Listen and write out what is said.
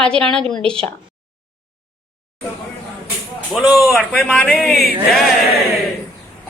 આજે રાણા, ડીસા. બોલો હરકોઈ માની જય.